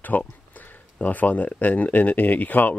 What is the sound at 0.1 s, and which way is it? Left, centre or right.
Speech, left.